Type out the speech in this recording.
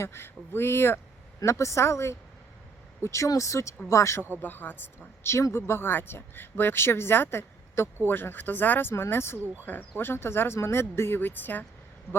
Ви написали, у чому суть вашого багатства, чим ви багаті. Бо якщо взяти, то кожен, хто зараз мене слухає, кожен, хто зараз мене дивиться,